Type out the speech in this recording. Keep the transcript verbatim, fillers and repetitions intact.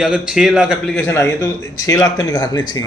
अगर छः लाख एप्लीकेशन आई है तो छः लाख तो निकालने चाहिए।